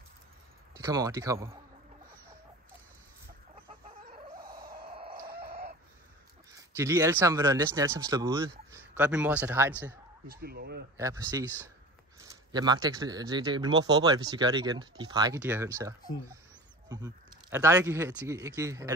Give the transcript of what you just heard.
De kommer over, de kommer. De er lige alle sammen, der næsten alle sammen sluppet ud. Godt, min mor har sat hegn til. Det skal lov, ja. Ja, præcis. Jeg magter ikke, min mor forberedt, hvis de gør det igen. De er frække, de her høns her. Mm-hmm. Er det dig, der giver, er